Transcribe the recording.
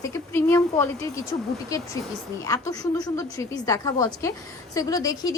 থেকে প্রিমিয়াম কোয়ালিটির কিছু বুটিকের থ্রি পিস নিয়ে এত সুন্দর সুন্দর থ্রি পিস দেখাবো আজকে, সেগুলো দেখিয়ে।